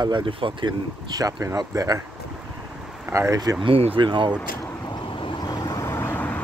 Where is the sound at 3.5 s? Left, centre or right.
Right.